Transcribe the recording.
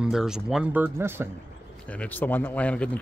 There's one bird missing, and it's the one that landed in the